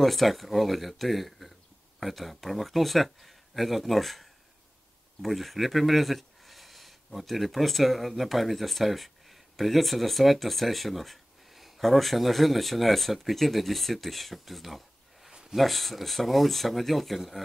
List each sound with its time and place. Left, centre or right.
0.0 s speech: centre